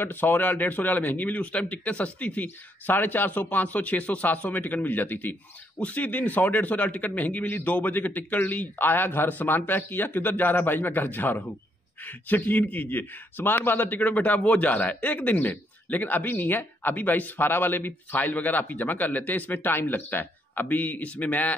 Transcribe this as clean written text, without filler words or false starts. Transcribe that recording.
100 रियाल 150 रियाल महंगी मिली। उस टाइम टिकटें सस्ती थी, 450, 500, 600, 700 में टिकट मिल जाती थी। उसी दिन 100-150 रियाल टिकट महंगी मिली, 2 बजे की टिकट ली, आया घर, सामान पैक किया, किधर जा रहा है भाई? मैं घर जा रहा हूँ। यकीन कीजिए, सामान बांधा, टिकट में बैठा, वो जा रहा है एक दिन में। लेकिन अभी नहीं है, अभी भाई सफारा वाले भी फाइल वगैरह आपकी जमा कर लेते हैं, इसमें टाइम लगता है। अभी इसमें मैं